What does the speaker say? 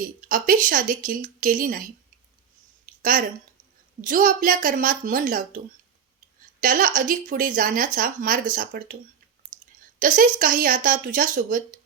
अपेक्षा देखील केली नाही. कारण जो आपल्या कर्मात मन लावतो त्याला अधिक पुढे जाण्याचा मार्ग सापडतो. तसेच काही आता तुझ्यासोबत.